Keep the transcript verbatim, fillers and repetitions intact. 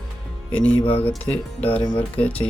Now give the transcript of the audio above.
ഇനി ഈ ഭാഗത്ത് ടാറിംഗ് വർക്ക്.